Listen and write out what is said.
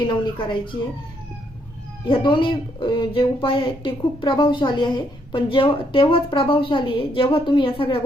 विनवणी करायची आहे. ह्या दोन्ही जे उपाय आहेत ते खूप प्रभावशाली आहे, पण तेव्हाच प्रभावशाली आहे जेव्हा तुम्ही या सगळ्या.